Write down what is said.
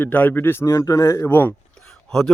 Diabetes নিয়ন্ত্রণে এবং হজম।